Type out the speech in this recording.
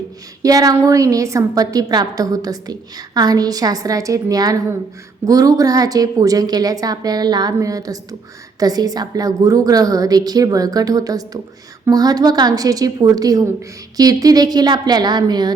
या रांगोळीने संपत्ती प्राप्त होत असते आणि शास्त्राचे ज्ञान होऊन गुरुग्रहाचे पूजन केल्याचा आपल्याला लाभ मिळत असतो. तसेच आपला गुरुग्रह देखील बळकट होत असतो. महत्त्वाकांक्षेची पूर्ती होऊन कीर्ती देखील आपल्याला मिळत.